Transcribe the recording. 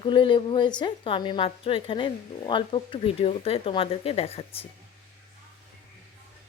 লেবু হয়েছে, তো আমি মাত্র এখানে অল্প একটু ভিডিওতে তোমাদেরকে দেখাচ্ছি।